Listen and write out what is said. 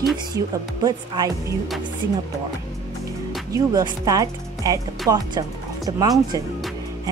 Gives you a bird's eye view of Singapore. You will start at the bottom of the mountain.